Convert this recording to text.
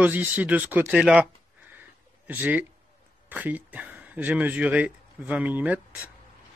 Ici de ce côté-là, j'ai mesuré 20 mm.